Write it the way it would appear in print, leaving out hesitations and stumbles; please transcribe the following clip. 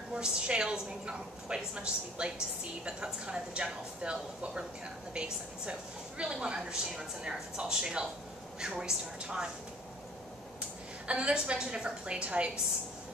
More shales, maybe not quite as much as we'd like to see, but that's kind of the general fill of what we're looking at in the basin. So you really want to understand what's in there. If it's all shale, we're wasting our time. And then there's a bunch of different play types.